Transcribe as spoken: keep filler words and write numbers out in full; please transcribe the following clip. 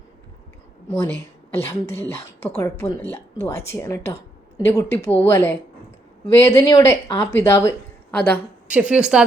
മോനെ അൽഹംദുലില്ലാ, ഇപ്പോൾ കുഴപ്പമൊന്നുമില്ല, ദുആ ചെയ്യണം കേട്ടോ, എന്റെ കുട്ടി പോവുകയല്ലേ. വേദനയോടെ ആ പിതാവ് അതാ ഷെഫി ഉസ്താദ്.